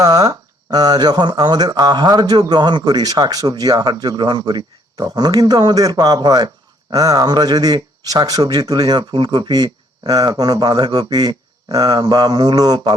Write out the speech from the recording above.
যখন আমাদের আহার্য গ্রহণ করি, শাকসবজি আহার্য গ্রহণ করি, তখনও কিন্তু আমাদের পাপ হয়। হ্যাঁ, আমরা যদি শাকসবজি তুলি, যেমন ফুলকপি, কোনো বাঁধাকপি বা মূলো, পালং।